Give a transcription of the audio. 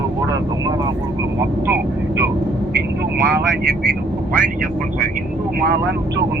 కూడా దొంగ నా కొడుకులు మొత్తం హిందూ మాల అని చెప్పి ఒక పాయింట్ చెప్పండి సార్. హిందూ మాల అని ఉద్యోగం.